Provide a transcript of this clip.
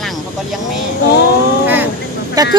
รั่งเขาก็เลี้ยงแม่ โอ้ ค่ะ ก็คื